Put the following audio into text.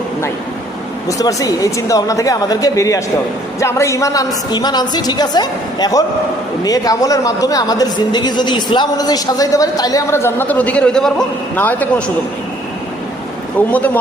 নাই। বুঝতে পারছি? এই চিন্তা ভাবনা থেকে আমাদেরকে বেরিয়ে আসতে হবে যে আমরা ইমান আনছি, ঠিক আছে, এখন নেক আমলের মাধ্যমে আমাদের জিন্দেগি যদি ইসলাম অনুযায়ী সাজাইতে পারি তাইলে আমরা জান্নাতের অধিকারী হইতে পারবো, না হয়তো কোনো সুযোগ নেই। উম্মতে।